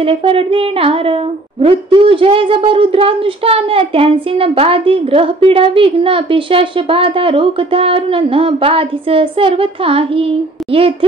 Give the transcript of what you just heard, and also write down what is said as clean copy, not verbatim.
फळ देणार. मृत्यू जय जब रुद्रानुष्ठान त्यांसी न बाधी ग्रह पीडा विघ्न पिशाच बाधा रोग दारुण न बाधिस सर्वथाही. येथे.